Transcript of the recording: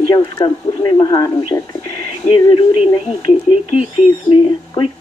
या उसका उसमें महान हो जाता है। ये ज़रूरी नहीं कि एक ही चीज़ में कोई।